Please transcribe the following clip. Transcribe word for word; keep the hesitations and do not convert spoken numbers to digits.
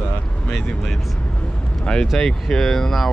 Uh, amazing lens. I take uh, now.